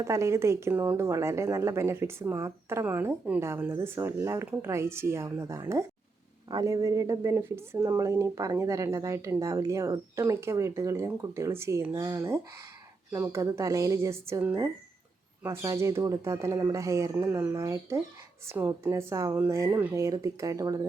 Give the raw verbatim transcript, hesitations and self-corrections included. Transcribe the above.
തലയിൽ തേക്കുന്നതുകൊണ്ട് വളരെ നല്ല ബെനിഫിറ്റ്സ് മാത്രമാണ് ഉണ്ടാവുന്നത്. സോ എല്ലാവർക്കും ട്രൈ ചെയ്യാവുന്നതാണ്. അലോവേരയുടെ ബെനിഫിറ്റ്സ് നമ്മളിനി പറഞ്ഞു തരേണ്ടതായിട്ടുണ്ടാവില്ല. ഒട്ടുമിക്ക വീട്ടുകളിലും കുട്ടികൾ ചെയ്യുന്നതാണ്. നമുക്കത് തലയിൽ ജസ്റ്റ് ഒന്ന് മസാജ് ചെയ്ത് കൊടുത്താൽ തന്നെ നമ്മുടെ ഹെയറിന് നന്നായിട്ട് സ്മൂത്ത്നെസ് ആവുന്നതിനും ഹെയർ തിക്കായിട്ട് വളരുന്നതിനും.